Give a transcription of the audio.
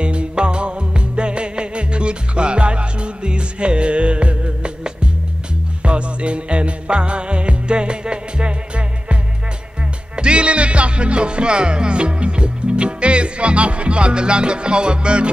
In bondage, Good God. Right through these hairs, fussing and fighting. Dealing with Africa first. A is for Africa, the land of our birth.